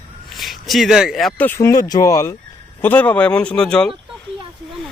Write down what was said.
ছি দেখ, এত সুন্দর জল কোথায় পাবো, এমন সুন্দর জল? কত কি আছে জানো?